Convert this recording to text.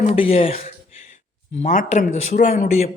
மாற்றம், இந்த சூறாவினுடைய.